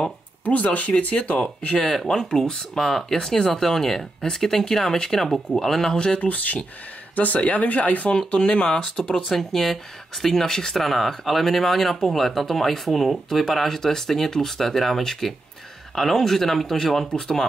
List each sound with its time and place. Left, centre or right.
0.5 s speech: left
6.2 s speech: left
9.3 s speech: centre
17.1 s speech: centre